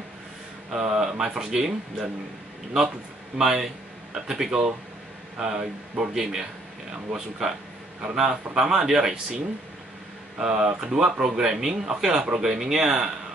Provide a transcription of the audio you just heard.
My first game dan not my typical board game ya yang gue suka, karena pertama dia racing, kedua programming. Oke lah, programmingnya.